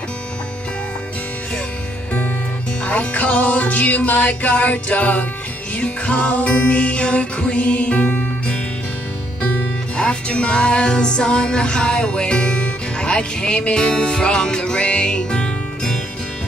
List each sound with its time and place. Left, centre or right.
2.8 s music: left
9.9 s music: left